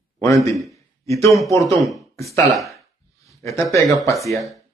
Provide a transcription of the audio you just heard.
Bo na ntindi? I ten un porton ku sta la. E ta pega pasia.